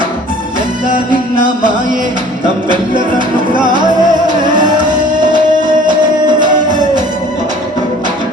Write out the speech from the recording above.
ಎಲ್ಲ ನಿನ್ನ ಮಾಯೆ, ನಮ್ಮೆಲ್ಲರನ್ನು ಕಾಯೆ.